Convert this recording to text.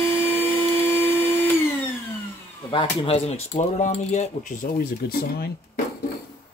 The vacuum hasn't exploded on me yet, which is always a good sign.